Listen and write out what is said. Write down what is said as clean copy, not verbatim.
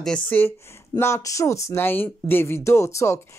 They say na truth na im Davido talk.